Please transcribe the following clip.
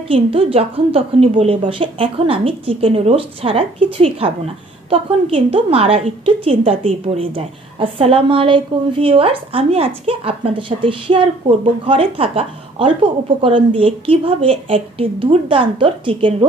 কিন্তু যখন তখনই বলে বসে, এখন আমি চিকেন রোস্ট ছাড়া কিছুই খাবো না। তখন কিন্তু মারা একটু চিন্তাতেই পড়ে যায়। আসসালামু আলাইকুম ভিউয়ার্স, আমি আজকে আপনাদের সাথে শেয়ার করব ঘরে থাকা অল্প উপকরণ দিয়ে কিভাবে একটি দুর্দান্ত চিকেন রোস্ট।